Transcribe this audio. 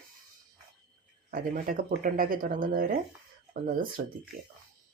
ആദ്യമായിട്ടൊക്കെ പുട്ടുണ്ടാക്കി തുടങ്ങുന്നവർ ഒന്നത് ശ്രദ്ധിക്കുക.